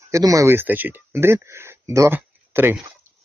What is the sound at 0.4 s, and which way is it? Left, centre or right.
Speech, right.